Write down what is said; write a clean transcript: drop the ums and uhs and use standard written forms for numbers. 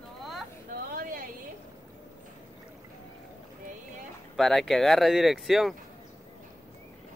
No, de ahí. De ahí es. Para que agarre dirección.